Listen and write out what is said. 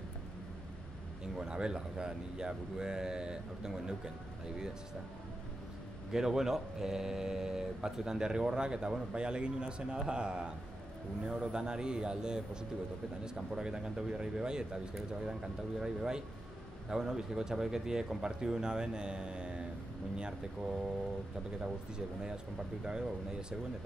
Ingo nabela, osea, ni ja burue aurtengoen neuken, adibidez, ezta. Gero, bueno, batzuetan derrigorrak, eta bueno, bai ahalegin zena da une oro danari alde positibo topetan, ez? Kanporaketan kantau biharrai be bai, eta Bizkaiko txapelketan kantau biharrai be bai. Eta bueno, Bizkaiko txapelketie konpartidu naben, oin arteko txapelketa guztiek Unaiaz konpartitu eta gero, Unai ez zegoen, eta.